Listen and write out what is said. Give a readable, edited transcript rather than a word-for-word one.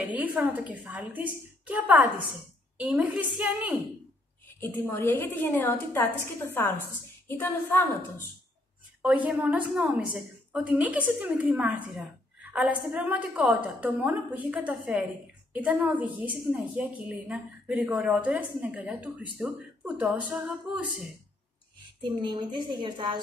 Περήφανα το κεφάλι της και απάντησε: «Είμαι χριστιανή». Η τιμωρία για τη γενναιότητά της και το θάρρος της ήταν ο θάνατος. Ο ηγεμόνας νόμιζε ότι νίκησε τη μικρή μάρτυρα, αλλά στην πραγματικότητα το μόνο που είχε καταφέρει ήταν να οδηγήσει την Αγία Ακυλίνα γρηγορότερα στην αγκαλιά του Χριστού που τόσο αγαπούσε. Τη μνήμη της τη γιορτάζουμε.